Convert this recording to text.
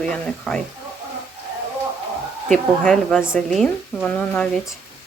Нехай. Типу гель вазелін, воно навіть.